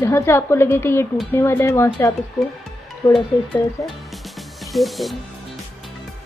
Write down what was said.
जहाँ से आपको लगे कि ये टूटने वाला है वहाँ से आप इसको थोड़ा सा इस तरह से शेप दे दें।